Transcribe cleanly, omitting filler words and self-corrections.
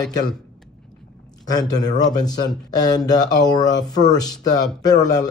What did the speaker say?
Michael, Antonee Robinson, and our first parallel